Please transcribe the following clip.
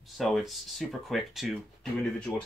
So it's super quick to do individual